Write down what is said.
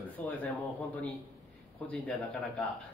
そうですね、もう本当に個人ではなかなか。